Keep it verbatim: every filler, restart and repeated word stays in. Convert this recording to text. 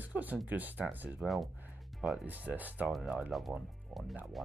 It's got some good stats as well, but it's uh, styling that I love on, on that one.